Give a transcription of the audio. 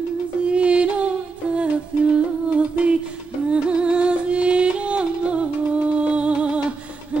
Ζήνω τα φιλώθη.